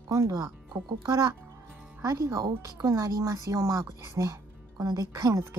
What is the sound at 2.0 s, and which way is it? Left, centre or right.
Speech, right.